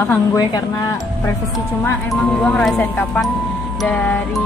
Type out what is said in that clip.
Belakang gue karena privacy, cuma emang gue ngerasain kapan dari.